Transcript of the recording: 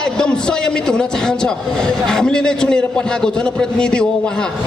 एकदम संयमित हुन चाहन्छ। हामीले नै चुनेर पठाएको जनप्रतिनिधि हो उहाँ।